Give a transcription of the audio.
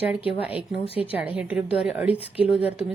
किंवा 1946 हे ड्रिपद्वारे 2.5 किलो जर तुम्ही.